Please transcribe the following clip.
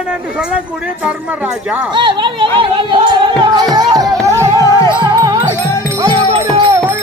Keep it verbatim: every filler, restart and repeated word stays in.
என்று சொல்லக்கூடிய தர்மராஜா.